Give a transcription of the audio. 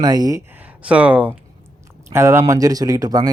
ஆகி. ஸோ அதை தான் மஞ்சரி சொல்லிக்கிட்டு இருப்பாங்க.